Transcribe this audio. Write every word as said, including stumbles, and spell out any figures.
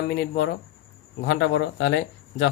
Minute বড়, ঘন্টা বড়। তাহলে।